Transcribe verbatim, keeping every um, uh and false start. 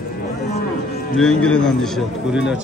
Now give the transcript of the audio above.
Yengilidan deyishyapti. Ko'ringlar.